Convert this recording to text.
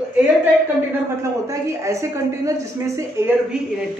Air tight container मतलब होता है कि ऐसे कंटेनर जिसमें से एयर भी।